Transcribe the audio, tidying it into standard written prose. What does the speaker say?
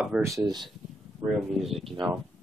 Versus real music, you know.